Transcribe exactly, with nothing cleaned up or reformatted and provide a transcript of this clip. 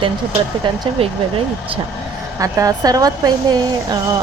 त्यांच्या प्रत्येकांच्या वेगवेगळ्या इच्छा. आता सर्वात पहिले.